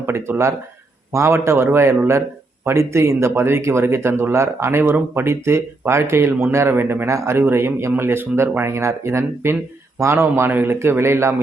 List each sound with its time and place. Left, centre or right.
0.0 s speech: right